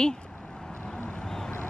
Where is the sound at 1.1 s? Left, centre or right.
Centre.